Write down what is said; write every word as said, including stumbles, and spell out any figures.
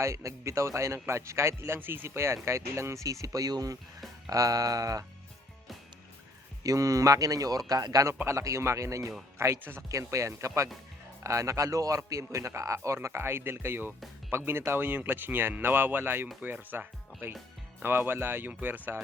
Nagbitaw tayo ng clutch, kahit ilang C C pa yan, kahit ilang C C pa yung uh, yung makina nyo or ka, gaano pa kalaki yung makina nyo, kahit sasakyan pa yan, kapag uh, naka low R P M kayo, naka, or naka-idle kayo, pag binitawan nyo yung clutch niyan, nawawala yung puwersa. Okay? Nawawala yung puwersa.